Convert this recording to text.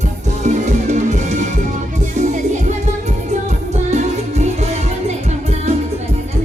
เป็นยังแต่ที่ค่อยฟังยอดมามีบ่ละคนใจบางเปล่าเป็นแฟนกันนะ